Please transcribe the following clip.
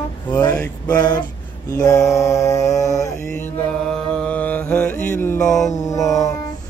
Ekber. La ilahe illallah.